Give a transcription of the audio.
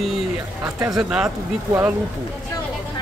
De artesanato de Kuala Lumpur.